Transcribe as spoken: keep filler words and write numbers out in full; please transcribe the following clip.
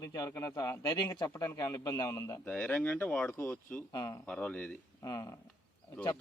గురించి ఎవరికైనా ధ- ధైర్యంగా చెప్పడానికి ఏమైనా ఇబ్బంది ఏమైనా ఉందా? ధైర్యంగా అంటే వాడుకోవచ్చు, ఆ, పర్వాలేదు. ఆ. చెప్ప.